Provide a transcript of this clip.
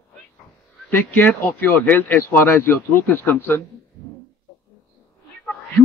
Take care of your health as far as your throat is concerned. You